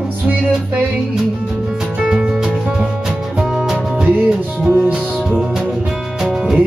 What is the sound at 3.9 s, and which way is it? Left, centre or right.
Music, right.